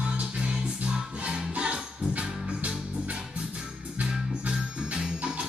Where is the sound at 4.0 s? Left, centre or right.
Right.